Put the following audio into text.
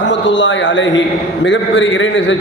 ரஹ்மத்துல்லாஹி அலைஹி மிகப்பெரிய இறைநேச.